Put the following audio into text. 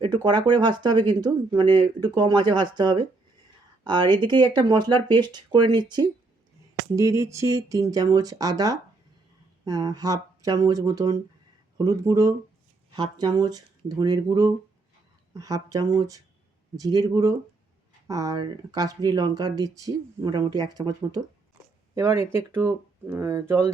একটু কড়া করে ভাজতে হবে কিন্তু, মানে একটু কম আঁচে ভাজতে হবে। আর এদিকেই একটা মশলার পেস্ট করে নিচ্ছি। দিয়ে দিচ্ছি 3 চামচ আদা, হাফ চামচ মতন হলুদ গুঁড়ো, হাফ চামচ ধনের গুঁড়ো, হাফ চামচ জিরের গুঁড়ো, আর কাশ্মীরি লঙ্কা দিচ্ছি মোটামুটি 1 চামচ মতো। এবার এতে একটু জল।